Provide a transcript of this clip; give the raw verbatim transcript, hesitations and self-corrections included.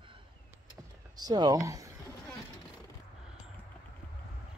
So.